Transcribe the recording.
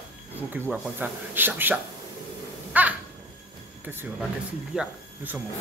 Il faut que je vous raconte ça. Chap, chap. Ah! Qu'est-ce qu'il y a? Qu'est-ce qu'il y a? Nous sommes en